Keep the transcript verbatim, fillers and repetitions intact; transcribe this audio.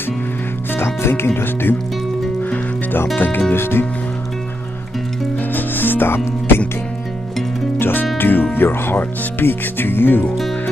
Stop thinking, just do. Stop thinking, just do. Stop thinking. Just do. Your heart speaks to you.